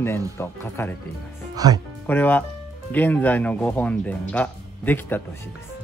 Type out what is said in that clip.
年と書かれています。はい。これは現在の御本殿ができた年です。